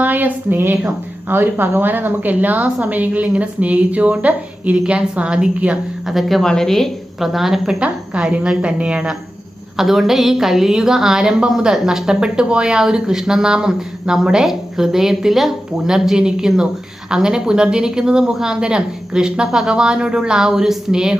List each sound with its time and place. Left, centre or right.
0.0 s a woman's voice: right
6.1 s a woman's voice: centre
7.2 s a woman's voice: centre
9.7 s a woman's voice: centre